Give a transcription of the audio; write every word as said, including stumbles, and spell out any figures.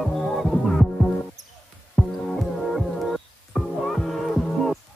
(no speech)